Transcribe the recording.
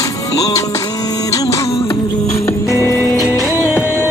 মনের ময়ূরী।